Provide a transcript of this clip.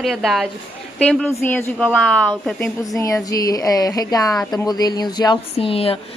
Variedade. Tem blusinhas de gola alta, tem blusinha de regata, modelinhos de alcinha.